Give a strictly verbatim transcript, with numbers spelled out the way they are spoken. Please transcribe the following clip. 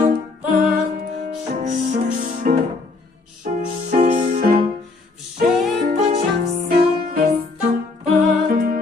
Шу-шу-шу, шу-шу-шу, вже почався листопад.